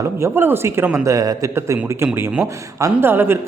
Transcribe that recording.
எவ்வளவு சீக்கிரம் அந்த திட்டத்தை முடிக்க முடியுமோ அந்த அளவிற்கு.